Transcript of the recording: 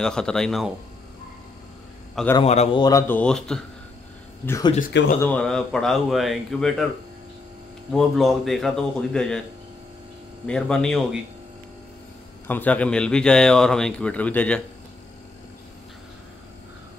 का ख़तरा ही ना हो। अगर हमारा वो वाला दोस्त जो जिसके पास हमारा पड़ा हुआ है इंक्यूबेटर, वो ब्लॉग देख रहा तो वो खुद ही दे जाए, मेहरबानी होगी, हमसे आके मिल भी जाए और हमें इंक्यूबेटर भी दे जाए।